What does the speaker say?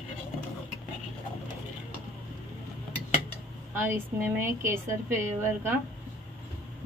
और इसमें मैं केसर फ्लेवर का।